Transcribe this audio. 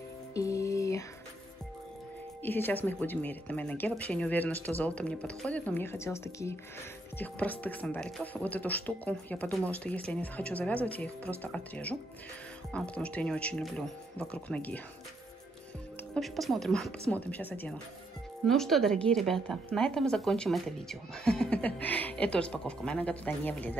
И сейчас мы их будем мерить на моей ноге. Вообще не уверена, что золото мне подходит, но мне хотелось таких простых сандаликов. Вот эту штуку я подумала, что если я не хочу завязывать, я их просто отрежу, потому что я не очень люблю вокруг ноги. В общем, посмотрим, посмотрим, сейчас одену. Ну что, дорогие ребята, на этом мы закончим это видео. Эту распаковку. Моя нога туда не влезает.